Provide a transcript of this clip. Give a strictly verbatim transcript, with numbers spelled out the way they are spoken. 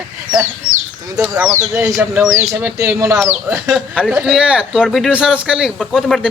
তুমি তো আমার তো যে হিসাব নেও, এই হিসাবে টেই মনে আরো। খালি তুই এ, তোর ভিডিও সারস খালি কতবার।